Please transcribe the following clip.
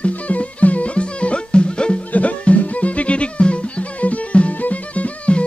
دقي دق.